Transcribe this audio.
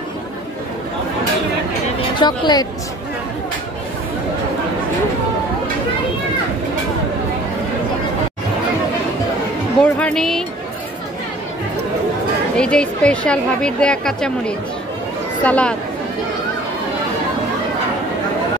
Chocolate, borhani, এই যে special ভাবির দেয়া কাঁচামরিচ, সালাদ।